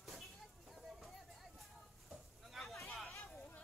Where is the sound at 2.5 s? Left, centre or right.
Centre.